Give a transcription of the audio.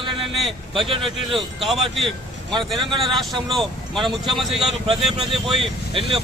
Budget పెట్టిండ్రు. కాబట్టి మన తెలంగాణ రాష్ట్రంలో మన ముఖ్యమంత్రి గారు పదే పదే పోయి ఎన్ని.